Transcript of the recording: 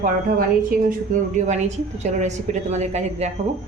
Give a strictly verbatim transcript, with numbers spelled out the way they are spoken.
পরোটা বানিয়েছি এবং শুকনো রুটিও বানিয়েছি। তো চলো রেসিপিটা তোমাদের কাছে দেখাবো।